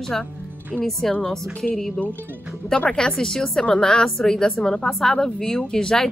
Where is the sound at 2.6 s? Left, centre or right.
Centre.